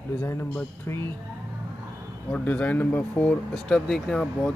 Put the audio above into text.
Design number 3 और design number 4। Step देख लें आप, बहुत।